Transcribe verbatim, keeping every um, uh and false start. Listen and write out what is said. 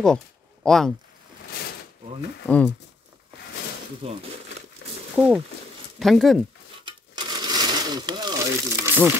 이거 어항. 어항이요? 응. 무슨? 그 당근. 어, 응.